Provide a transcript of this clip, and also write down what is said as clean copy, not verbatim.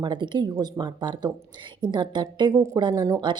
ಮಾಡೋದಕ್ಕೆ ಯೂಸ್ ಮಾಡಬಾರ್ದು. ಇನ್ನು ತಟ್ಟೆಗೂ ಕೂಡ ನಾನು.